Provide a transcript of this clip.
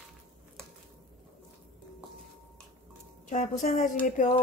자, 보상하지미표.